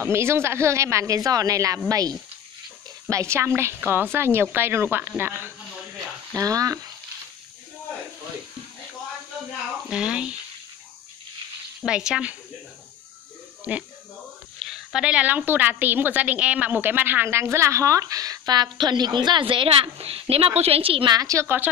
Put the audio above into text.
Mỹ Dung Dạ Hương em bán cái giò này là 700 đây, có rất là nhiều cây luôn các bạn. Đó. Đó. Đấy. 700. Đấy. Và đây là long tu đá tím của gia đình em ạ, một cái mặt hàng đang rất là hot và thuần thì cũng rất là dễ thôi ạ. Nếu mà cô chú anh chị mà chưa có cho.